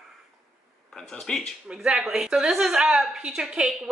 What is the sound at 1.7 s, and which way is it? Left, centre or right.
A woman's voice, centre.